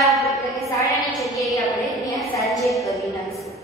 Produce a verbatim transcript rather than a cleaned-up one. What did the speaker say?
એટલે કે શાળાની જગ્યાએ આપણે ત્યાં સાંજે કરી નાખશું.